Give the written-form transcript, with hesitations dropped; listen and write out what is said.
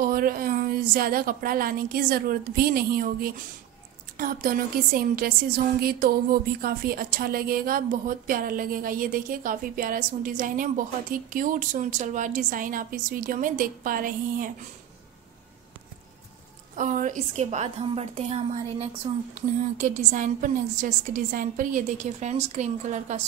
और ज़्यादा कपड़ा लाने की ज़रूरत भी नहीं होगी। आप दोनों की सेम ड्रेसेस होंगी तो वो भी काफ़ी अच्छा लगेगा, बहुत प्यारा लगेगा। ये देखिए काफ़ी प्यारा सूट डिज़ाइन है, बहुत ही cute suit salwar design आप इस वीडियो में देख पा रहे हैं। और इसके बाद हम बढ़ते हैं हमारे नेक्स्ट सूट के डिज़ाइन पर, नेक्स्ट ड्रेस के डिज़ाइन पर। ये देखिए friends, cream colour का।